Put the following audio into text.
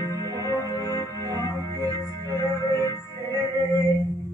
Fall upon this very day.